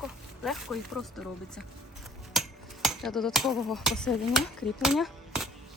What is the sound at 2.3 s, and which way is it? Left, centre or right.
Speech, centre.